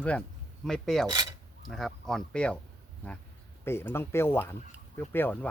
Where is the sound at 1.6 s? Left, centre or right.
Centre.